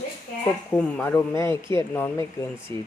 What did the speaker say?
ควบคุมอารมณ์ไม่ให้เครียดนอนไม่เกิน4